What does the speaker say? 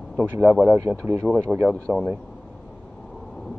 Donc là, voilà, je viens tous les jours et je regarde où ça en est.